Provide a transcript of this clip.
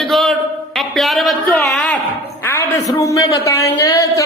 Good. अब प्यारे बच्चों 8 इस रूम में बताएंगे।